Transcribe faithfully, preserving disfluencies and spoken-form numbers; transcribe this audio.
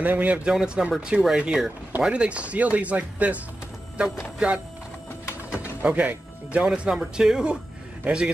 And then we have donuts number two right here. Why do they seal these like this? Oh, God. Okay, donuts number two. As you can